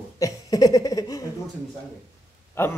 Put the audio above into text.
Es dulce mi sangre.